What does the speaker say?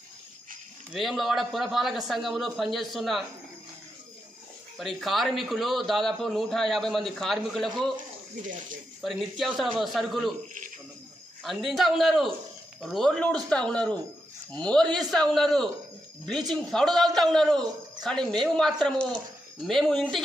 వేములవాడ పురపాలక సంఘంలో పనిచేస్తున్న మరి కార్మికులు దాదాపు 150 మంది కార్మికులకు మరి నిత్యావసర సరుకులు అందిస్తూ ఉన్నారు, రోడ్లు ఊడుస్తూ ఉన్నారు, మోరీస్తూ ఉన్నారు, బ్లీచింగ్ పౌడర్ తాగుతూ ఉన్నారు. కానీ మేము మాత్రము మేము ఇంటికి.